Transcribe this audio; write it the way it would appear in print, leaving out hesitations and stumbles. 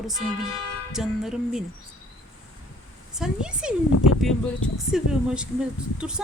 Korusun canlarım benim. Sen niye sevimlilik yapıyorsun böyle? Çok seviyorum aşkım. Böyle tuttursan.